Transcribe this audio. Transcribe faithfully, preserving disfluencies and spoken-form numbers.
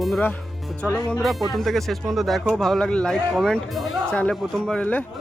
বন্ধুরা। তো চলো বন্ধুরা, প্রথম থেকে শেষ পর্যন্ত দেখো, ভালো লাগলে লাইক, কমেন্ট, চ্যানেলে প্রথমবার এলে।